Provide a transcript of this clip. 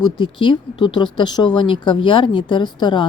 Бутиків тут розташовані кав'ярні та ресторани.